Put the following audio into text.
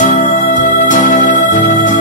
(no speech)